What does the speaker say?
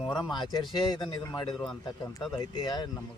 ಮೊಹರಂ ಆಚರಿಸೇ ಇದನ್ನು ಇದು ಮಾಡಿದರು ಅಂತಕ್ಕಂಥದ್ದು ಐತಿಹ್ಯ ನಮಗೆ.